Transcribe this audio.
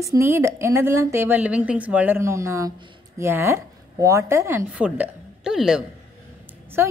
Need என்னதெல்லாம் தேவை living things வளரணும்னா? Air, water and food to live. So.